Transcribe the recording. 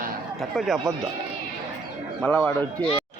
తక్కువ చెప్పొద్దు, మళ్ళీ వాడు వచ్చి.